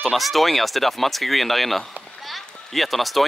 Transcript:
Getterna stångas, det är därför man inte ska gå in där inne. Getterna stångas.